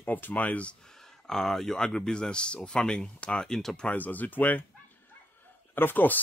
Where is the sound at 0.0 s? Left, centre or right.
Left.